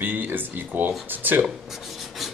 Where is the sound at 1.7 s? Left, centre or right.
Centre.